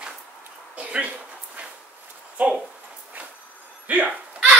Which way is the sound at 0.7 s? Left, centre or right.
Right.